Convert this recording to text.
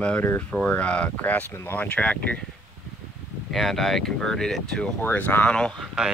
Motor for a Craftsman lawn tractor, and I converted it to a horizontal. I